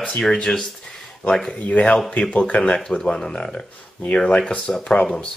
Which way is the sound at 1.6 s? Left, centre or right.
Left.